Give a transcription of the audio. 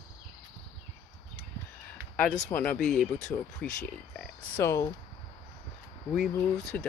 I just want to be able to appreciate that. So we moved to